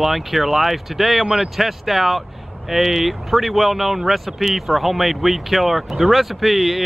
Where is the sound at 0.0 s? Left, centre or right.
Centre.